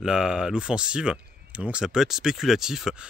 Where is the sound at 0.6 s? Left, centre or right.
Right.